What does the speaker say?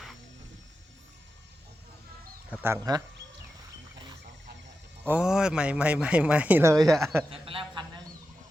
ขาตั้งฮะ โอ้ย ไม่ ไม่ ไม่ ไม่เลยอะ เสร็จไปแล้วคันหนึ่ง.